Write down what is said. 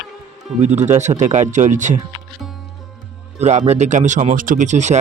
খুবই দ্রুততার সাথে কাজ চলছে। আপনাদেরকে আমি সমস্ত কিছু শেয়ার।